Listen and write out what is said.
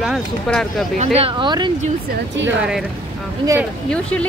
சூப்பராக இருக்குது அப்படின்ட்டு. ஆரஞ்சு ஜூஸ் வச்சு இங்கே யூஸ்வலி.